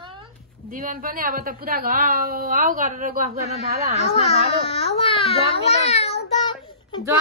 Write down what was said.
दिवान पनि अब त पुरा घाउ गरेर गफ गर्न थाल्यो, हाँस्न थाल्यो। जन्मिन।